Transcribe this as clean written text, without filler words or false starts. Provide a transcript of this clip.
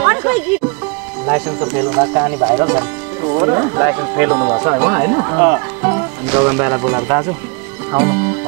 Licence त fail हुँदा कहानी भाइरल छ। लाइसेन्स फेल हुनुभएको छ होइन? अनि गगन दाईलाई बोलाएर दाजु आउनु।